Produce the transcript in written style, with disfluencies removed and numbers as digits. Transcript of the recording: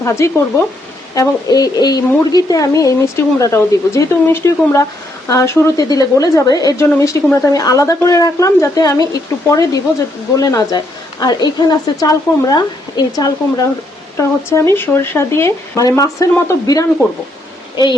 ভাজি করব এবং এই মুরগিতে আমি এই মিষ্টি কুমড়াটাও দিব। যেহেতু মিষ্টি কুমড়া শুরুতে দিলে গলে যাবে, এর জন্য মিষ্টি কুমড়াটা আমি আলাদা করে রাখলাম যাতে আমি একটু পরে দিব, যে গলে না যায়। আর এখানে আছে চাল কুমড়া। এই চাল কুমড়াটা হচ্ছে আমি সরিষা দিয়ে মানে মাছের মতো বিরান করব। এই।